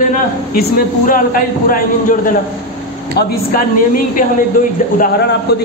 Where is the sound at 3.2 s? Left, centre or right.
Left.